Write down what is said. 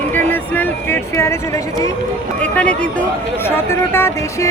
International trade ফেয়ারে চলে এসেছি। এখানে কিন্তু 17টা দেশের।